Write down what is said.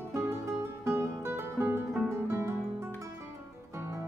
(no speech)